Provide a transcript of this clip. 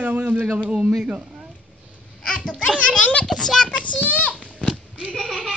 Kamu ngambil gambar Umi kok. Ah, tuh kan ngarahnya ke siapa sih?